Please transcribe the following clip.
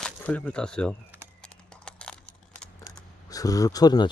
플랩을 땄어요. 스르륵 소리 나죠.